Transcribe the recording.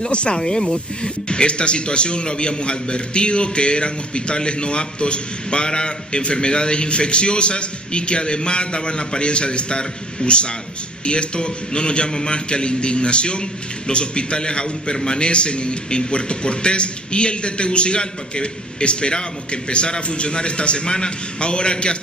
Lo sabemos. Esta situación lo habíamos advertido, que eran hospitales no aptos para enfermedades infecciosas y que además daban la apariencia de estar usados. Y esto no nos llama más que a la indignación. Los hospitales aún permanecen en Puerto Cortés y el de Tegucigalpa, que esperábamos que empezara a funcionar esta semana, ahora que hasta